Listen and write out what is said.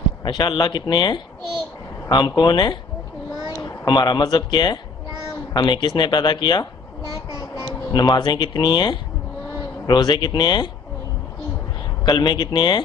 अच्छा, अल्लाह कितने हैं? एक। हम कौन है? मुसलमान। हमारा मज़हब क्या है? इस्लाम। हमें किसने पैदा किया? अल्लाह ताला ने। नमाजें कितनी हैं? रोज़े कितने हैं? कलमे कितने हैं?